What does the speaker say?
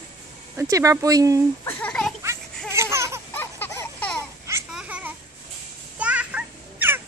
这边不应。